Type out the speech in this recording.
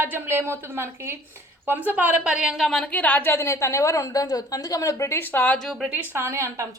రాజ్యంలో ఏమవుతుంది మనకి? వంశపారంపర్యంగా మనకి రాజ్యాధినేత అనేవారు ఉండడం జరుగుతుంది. అందుకే మనం బ్రిటిష్ రాజు, బ్రిటిష్ రాణి అంటాం.